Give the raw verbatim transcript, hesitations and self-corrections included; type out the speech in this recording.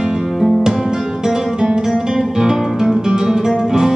(no speech)